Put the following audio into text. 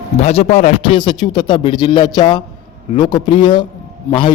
भाजपा राष्ट्रीय सचिव तथा बीड जिल्ह्याच्या लोकप्रिय.